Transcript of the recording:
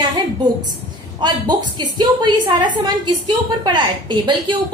है बुक्स। और बुक्स किसके ऊपर, ये सारा सामान किसके ऊपर पड़ा है? टेबल के ऊपर।